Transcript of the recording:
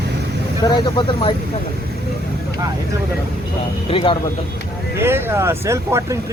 Sir, याच्याबद्दल माहिती सांगा. हा, याच्याबद्दल. ट्री गार्डबद्दल. हे सेल्फ वॉटरिंग.